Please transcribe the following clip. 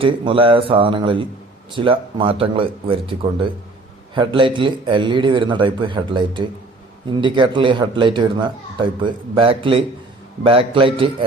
മുതലായ സാധനങ്ങളിൽ ചില മാറ്റങ്ങൾ വരുത്തിക്കൊണ്ട് ഹെഡ്ലൈറ്റിൽ LED വരുന്ന ടൈപ്പ് ഹെഡ്ലൈറ്റ്, ഇൻഡിക്കേറ്ററിൽ ഹെഡ്ലൈറ്റ് വരുന്ന ടൈപ്പ്, ബാക്കിൽ ബാക്ക് ലൈറ്റ്.